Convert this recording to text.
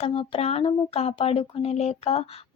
తమ ప్రాణము కాపాడుకొనలేక.